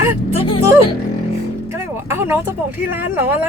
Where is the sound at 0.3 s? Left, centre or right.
Left.